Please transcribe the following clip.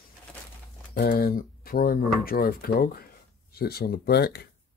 And primary drive cog sits on the back.